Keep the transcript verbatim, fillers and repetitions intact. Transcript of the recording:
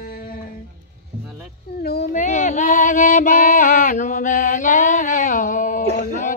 Numelang ba numelang.